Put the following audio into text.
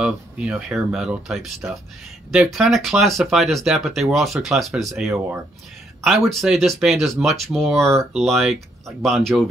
You know, hair metal type stuff. They're kind of classified as that, but they were also classified as AOR. I would say this band is much more like Bon Jovi.